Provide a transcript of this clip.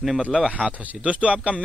अपने मतलब हाथों से। दोस्तों आपका।